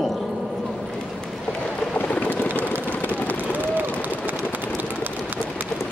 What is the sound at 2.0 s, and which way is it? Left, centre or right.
Boat, left.